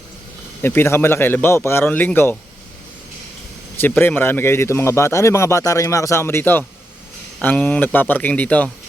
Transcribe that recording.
Yung pinakamalaki, halimbawa, pag araw ng linggo. Siyempre, marami kayo dito mga bata. Ano yung mga bata rin yung mga kasama dito? Ang nagpaparking dito.